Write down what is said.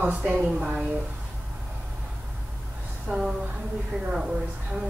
Oh, Standing By It. So how do we figure out where it's coming?